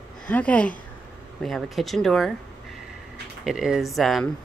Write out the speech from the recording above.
Okay, we have a kitchen door. It is